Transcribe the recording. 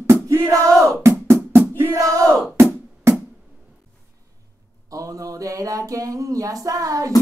ヒーローヒーロー。小野寺健也さ。